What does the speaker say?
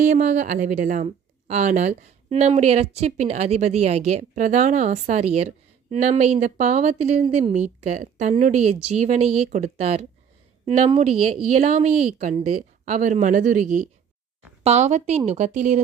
துல்லியமாக அளவிடலாம். ஆனால் நம்முடைய இரட்சிப்பின் அதிபதியாகிய பிரதான ஆசாரியர் நம்மை இந்த பாவத்திலிருந்து மீட்க தன்னுடைய ஜீவனையே கொடுத்தார். நம்முடைய இயலாமையைக் கண்டு அவர் மனதுருகி பாவத்தின் நுகத்திலிருந்து.